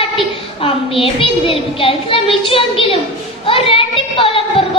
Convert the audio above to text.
കാട്ടി അമ്മയെ പിന്തിരിപ്പിക്കാൻ ശ്രമിച്ചുവെങ്കിലും ഒരടി പോലും.